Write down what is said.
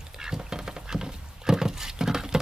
(no speech)